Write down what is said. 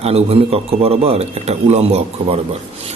আনুভূমিক অক্ষ বরাবর, একটা উলম্ব অক্ষ বরাবর।